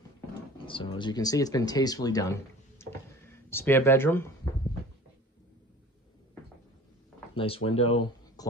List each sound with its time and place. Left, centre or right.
0.7 s speech: left
2.8 s a sound: centre
7.3 s speech: left